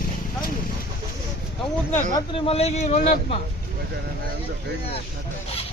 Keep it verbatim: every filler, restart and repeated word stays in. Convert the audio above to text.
ચૌદ ને છત્રીમાં લઈ ગઈ રોનકમાં.